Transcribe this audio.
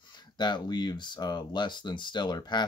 That leaves less than stellar pass